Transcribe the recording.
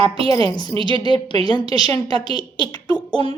Appearance, নিজেদের প্রেজেন্টেশনটাকে একটু অন্য।